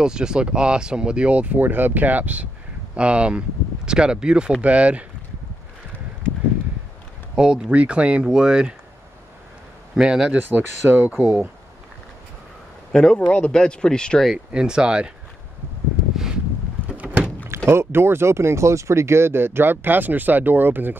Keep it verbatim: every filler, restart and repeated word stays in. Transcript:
Just look awesome with the old Ford hubcaps. Um, it's got a beautiful bed, old reclaimed wood. Man, that just looks so cool. And overall, the bed's pretty straight inside. Oh, doors open and close pretty good. The driver passenger side door opens and